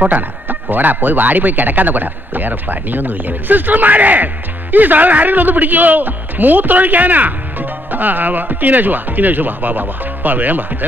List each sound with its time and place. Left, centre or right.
0.0 s speech: right